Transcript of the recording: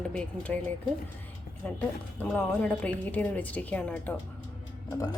Baking ട്രേയിലേക്ക്. എന്നിട്ട് നമ്മൾ ഓവനോടെ pre heat ചെയ്ത് വെച്ചിരിക്കുകയാണ് കേട്ടോ. അപ്പോൾ.